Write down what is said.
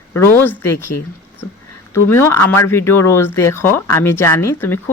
রোজ দেখি। তুমিও আমার ভিডিও রোজ দেখো, আমি জানি তুমি খুব।